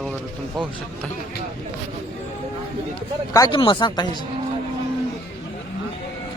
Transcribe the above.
वगैरे तुम्ही पाहू शकता. काय किंमत सांगता ह्याची?